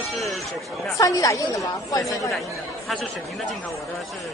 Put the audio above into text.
是水平的。 3D 打印的吗？对，3D 打印的，它是水平的镜头，我的是。